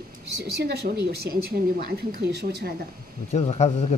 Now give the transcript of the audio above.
现在手里有闲钱，你完全可以收起来的。就是还是这个。